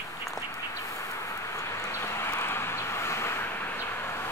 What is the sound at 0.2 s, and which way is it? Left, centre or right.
Bird, left.